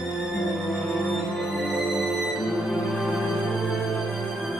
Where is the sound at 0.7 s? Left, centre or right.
Centre.